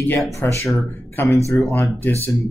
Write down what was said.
Gap pressure coming through on a disengaged.